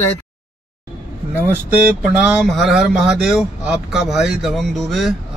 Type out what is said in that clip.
नमस्ते, प्रणाम, हर हर महादेव। आपका भाई दबंग दुबे।